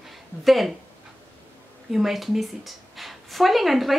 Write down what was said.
Then you might miss it. Falling and